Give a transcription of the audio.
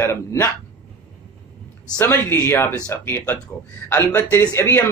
ना समझ लीजिए आप इस हकीकत को। अलबत्ता अभी हम।